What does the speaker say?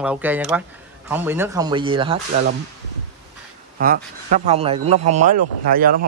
Là ok nha các bác, không bị nứt không bị gì là hết là lụm. Đó, nắp hông này cũng nắp hông mới luôn, tại do nắp hông.